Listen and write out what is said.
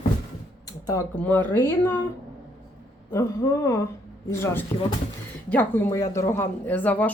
Так, Марина. Ага, із Жашківа. Дякую, моя дорога, за вашу.